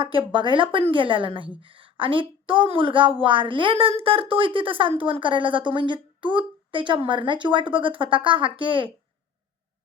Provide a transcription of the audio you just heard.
हाके बघायला पण गेलेला नाही आणि तो मुलगा वारल्यानंतर तो तिथं सांत्वन करायला जातो. म्हणजे तू त्याच्या मरणाची वाट बघत होता का हाके?